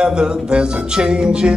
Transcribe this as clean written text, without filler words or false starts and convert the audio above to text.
There's a change in.